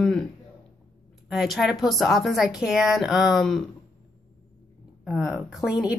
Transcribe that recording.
I try to post as often as I can. Clean eating.